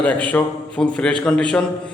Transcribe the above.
100, full fresh condition.